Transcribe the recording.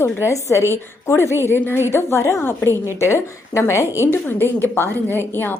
சொல்ற, சரி கூடவே இரு, நான் இதோ வரேன் அப்படின்னுட்டு நம்ம இந்து வந்து இங்கே பாருங்க, என்